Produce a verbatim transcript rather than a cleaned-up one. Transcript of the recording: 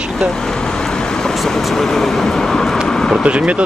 Proč to potřebujete vědět? Protože mě to.